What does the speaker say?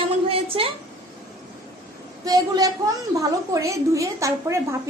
কেমন হয়েছে। তো এগুলো এখন ভালো করে ধুয়ে তারপরে ভাপিয়ে।